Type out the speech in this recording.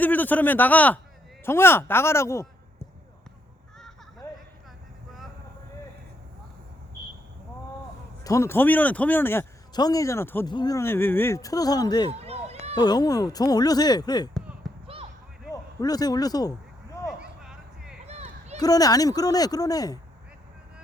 미드필더처럼 해. 나가. 정우야, 나가라고. 더 밀어내, 더 밀어내. 야, 정혜잖아. 더 밀어내. 왜 쳐져 사는데. 야, 영우, 정우 올려서 해. 그래. 올려서 해, 올려서. 끌어내. 아니면 끌어내, 끌어내.